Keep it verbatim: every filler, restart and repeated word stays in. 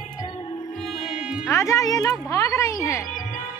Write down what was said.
आ जाओ, ये लोग भाग रही हैं।